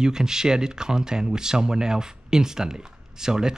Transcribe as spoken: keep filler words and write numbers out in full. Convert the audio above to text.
You can share this content with someone else instantly. So let's